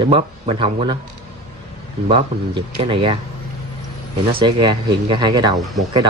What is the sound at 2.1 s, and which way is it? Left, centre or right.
Speech, centre.